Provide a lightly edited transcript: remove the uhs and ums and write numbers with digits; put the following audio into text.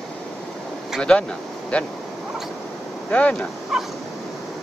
Tu me donnes? Donne. Donne.